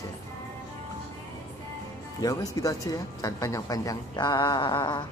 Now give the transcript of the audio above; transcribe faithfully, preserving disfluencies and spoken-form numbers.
Ya wes gitu aja ya, jangan panjang-panjang. Dah.